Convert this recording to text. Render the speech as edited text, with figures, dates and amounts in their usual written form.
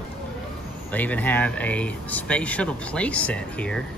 They even have a space shuttle playset here.